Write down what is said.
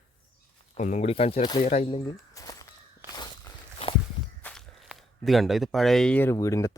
ഒന്നും കൂടി കാണിച്ചാൽ ക്ലിയർ ആയില്ലെങ്കിൽ ഇത് കണ്ടോ, ഇത് പഴയൊരു വീടിന്റെ.